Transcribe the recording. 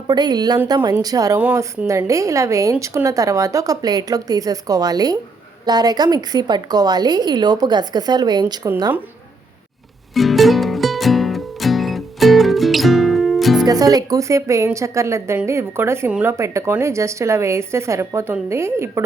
అప్పుడే ఇల్లంతా మంచి అరోమా వస్తుందండి. ఇలా వేయించుకున్న తర్వాత ఒక ప్లేట్లోకి తీసేసుకోవాలి. చల్లారాక మిక్సీ పట్టుకోవాలి. ఈ లోపు గసగసాలు వేయించుకుందాం. గసగసాలు ఎక్కువసేపు వేయించక్కర్లేదండి, ఇవి కూడా సిమ్లో పెట్టుకొని జస్ట్ ఇలా వేయిస్తే సరిపోతుంది. ఇప్పుడు